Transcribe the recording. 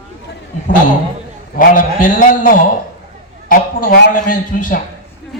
ఇప్పుడు వాళ్ళ పిల్లల్లో అప్పుడు వాళ్ళ మేము చూసాం.